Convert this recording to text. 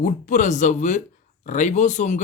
உட்புற சவ்வு, ரைபோசோம்கள்.